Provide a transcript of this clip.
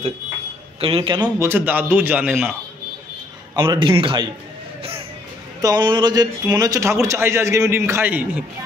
কেন? বলছে দাদু জানে না আমরা ডিম খাই। তো আমার মনে হলো যে মনে হচ্ছে ঠাকুর চাই যে আজকে আমি ডিম খাই।